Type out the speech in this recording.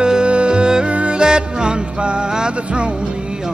That runs by the throne.